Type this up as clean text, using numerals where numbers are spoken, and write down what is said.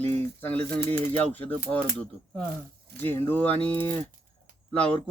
चांगले चांगली हे जे औषधं फवारत होतो. झेंडू आणि फ्लावर.